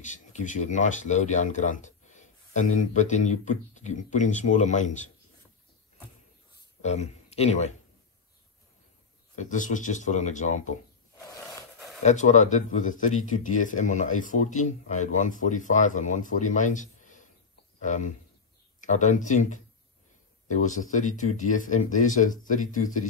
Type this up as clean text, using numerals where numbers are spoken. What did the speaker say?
It gives you a nice low down grunt. And then, but then you put in smaller mains. Anyway, this was just for an example. That's what I did with the 32 DFM on the A14. I had 145 and 140 mains. I don't think there was a 32 DFM. There's a 32, 36.